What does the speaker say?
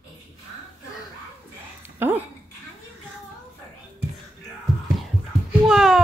Oh. Whoa.